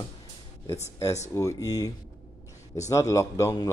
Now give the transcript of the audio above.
It's SOE. It's not lockdown.